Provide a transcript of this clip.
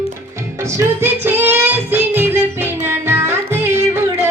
శృతి చేసి నిలిపిన నా దేవుడవు.